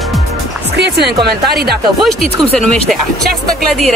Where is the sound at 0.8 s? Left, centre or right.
Right.